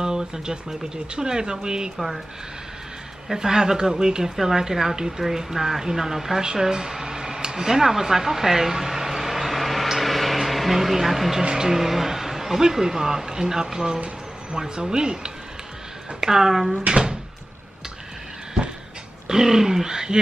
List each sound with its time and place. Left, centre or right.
0.0 s speech: right
3.3 s speech: centre
6.4 s a sound: right; by 11.3 s centre
11.5 s speech: centre
16.9 s cupboard open or close: right
19.2 s speech: centre